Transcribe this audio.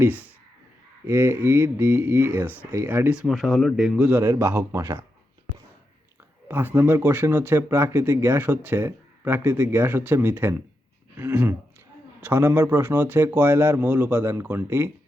Aedes, AEDES, এই অ্যাডিস মশা হলো ডেঙ্গু জ্বরের বাহক মশা। 5 নম্বর কোশ্চেন হচ্ছে প্রাকৃতিক গ্যাস হচ্ছে মিথেন। 6 নম্বর প্রশ্ন হচ্ছে কয়লার মূল উপাদান কোনটি?